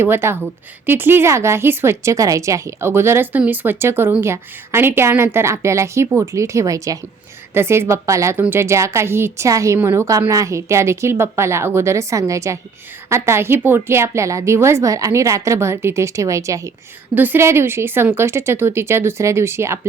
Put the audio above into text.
ठेवत आहोत तिथली जागा ही स्वच्छ करायची आहे. अगोदरच तुम्ही स्वच्छ करून घ्या आणि त्यानंतर आपल्याला ही पोटली ठेवायची आहे. तसेच बाप्पाला तुमच्या ज्या काही इच्छा आहे, मनोकामना आहे, त्या देखील बाप्पाला अगोदरच सांगायच्या आहे. आता ही पोटली आपल्याला दिवसभर आणि रात्रभर तिथेच ठेवायची आहे. दुसऱ्या दिवशी, संकष्ट चतुर्थीच्या दुसऱ्या दिवशी आपल्याला.